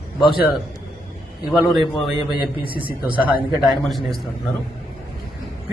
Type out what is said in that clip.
బహుశా ఇవాళ రేపు వేయబోయే పీసీసీతో సహా, ఎందుకంటే ఆయన మనిషిని వేస్తున్నట్టున్నారు.